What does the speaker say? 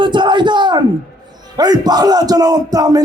চালাই দেন, এই বাংলা জনগণ তা।